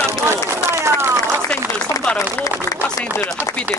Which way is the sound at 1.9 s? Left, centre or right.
Right.